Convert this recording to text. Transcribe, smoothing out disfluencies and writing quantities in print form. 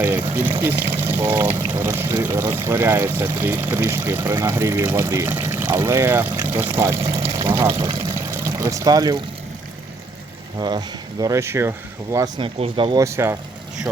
Кількість, бо розтворяється трішки при нагріві води, але достатньо багато кристалів. До речі, власнику здалося, що